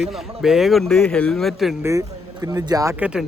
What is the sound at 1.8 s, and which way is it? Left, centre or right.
Speech, right.